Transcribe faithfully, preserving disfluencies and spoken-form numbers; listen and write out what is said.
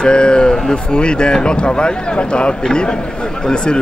C'est le fruit d'un long travail, un travail pénible. Vous connaissez le